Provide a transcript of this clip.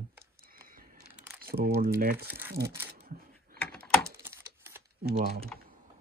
So let's, oh, wow.